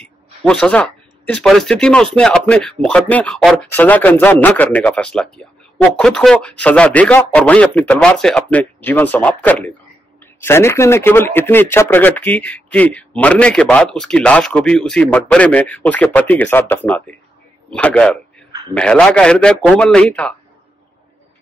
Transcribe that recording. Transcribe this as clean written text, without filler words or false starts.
वो सजा। इस परिस्थिति में उसने अपने मुकदमे और सजा का इंतजार न करने का फैसला किया। वो खुद को सजा देगा और वहीं अपनी तलवार से अपने जीवन समाप्त कर लेगा। सैनिक ने न केवल इतनी इच्छा प्रकट की कि मरने के बाद उसकी लाश को भी उसी मकबरे में उसके पति के साथ दफना दे, मगर महिला का हृदय कोमल नहीं था।